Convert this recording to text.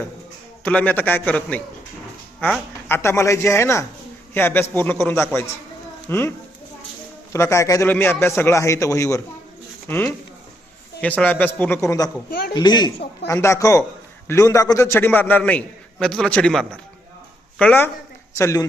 तुला मी आता काय करत नाही. हां, आता मला जे आहे ना हे अभ्यास पूर्ण करून दाखवायचं. हं? तुला काय काय दिलं मी अभ्यास सगळं आहे इथं वहीवर. हं? हे सगळं अभ्यास पूर्ण करून दाखव. लिही आणि दाखव. लिहून दाखव तर छडी मारणार नाही, नाही तर तुला छडी मारणार. कळलं? चल लिहून.